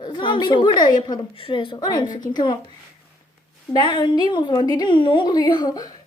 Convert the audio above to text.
O zaman beni Tamam, sok. Burada yapalım. Şuraya sok. Aynen. Oraya mı sokayım? Tamam. Ben öndeyim o zaman. Dedim ne oluyor?